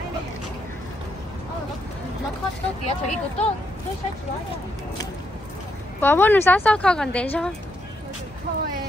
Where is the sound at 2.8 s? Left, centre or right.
Left.